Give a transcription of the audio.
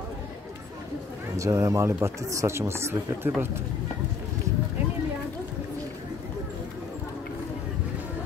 Đe je mali batic, sad ćemo se slikati, brate.